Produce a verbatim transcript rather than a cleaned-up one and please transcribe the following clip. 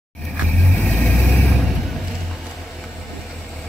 (no speech)